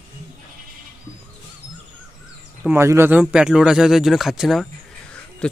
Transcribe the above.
তো মাছগুলো হয়তো প্যাট লোড আছে, হয়তো এর জন্য খাচ্ছে না। তো।